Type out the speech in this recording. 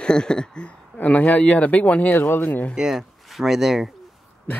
And you had a big one here as well, didn't you? Yeah, right there.